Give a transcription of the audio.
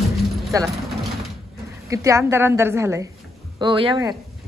चला, किती अंधार अंधार झालाय. हो, या बाहेर.